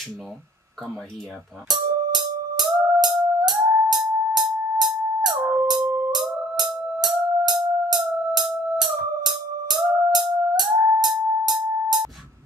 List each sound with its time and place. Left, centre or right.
1.7 s music: right